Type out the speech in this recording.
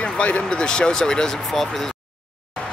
Invite him to the show so he doesn't fall for this.